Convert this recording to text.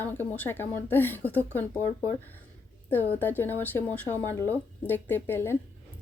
আমাকে মশা কামড় দেয় কতক্ষণ পর পর, তো তার জন্য আবার সে মশাও মারলো, দেখতে পেলেন।